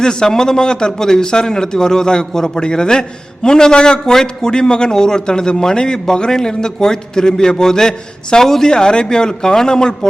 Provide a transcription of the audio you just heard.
இது சம்பந்தமாக தற்போது விசாரணை நடத்தி வருவதாக கூறப்படுகிறது. முன்னதாக குவைத் குடிமகன் ஒருவர் தனது மனைவி பஹ்ரைனிலிருந்து குவைத் திரும்பிய போது சவுதி அரேபியாவில் காணாமல்